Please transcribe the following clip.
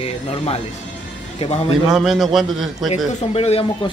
Normales. Que más o menos, ¿Y más o menos cuánto te cuesta? Estos sombreros, digamos, con